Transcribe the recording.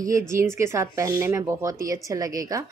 ये जीन्स के साथ पहनने में बहुत ही अच्छा लगेगा।